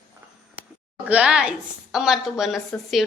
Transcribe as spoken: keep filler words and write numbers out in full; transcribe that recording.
Guys, અમાર તો બનસ સેવ.